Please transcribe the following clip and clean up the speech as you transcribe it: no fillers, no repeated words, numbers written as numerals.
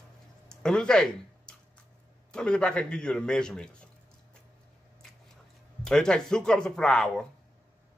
Let me tell you. Let me see if I can give you the measurements. It takes 2 cups of flour.